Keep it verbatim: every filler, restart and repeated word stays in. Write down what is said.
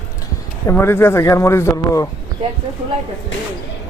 এই মরিচ গাছে ঘের মরিচ ধরবো। দেখছে ফুলাইতেছে।